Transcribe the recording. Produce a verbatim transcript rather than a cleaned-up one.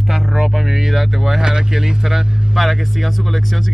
Esta ropa en mi vida. Te voy a dejar aquí el Instagram para que sigan su colección. Si